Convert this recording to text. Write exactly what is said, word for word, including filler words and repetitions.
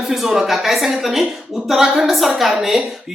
Confuse होऊ नका. काय सांगितलं मी? उत्तराखंड सरकारने.